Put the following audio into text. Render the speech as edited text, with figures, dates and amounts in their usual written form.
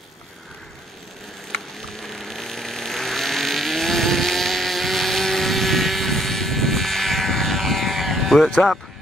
Well, it's up.